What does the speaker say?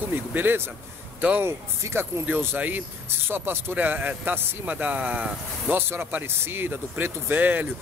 Comigo, beleza? Então, fica com Deus aí. Se sua pastora tá acima da Nossa Senhora Aparecida, do Preto Velho,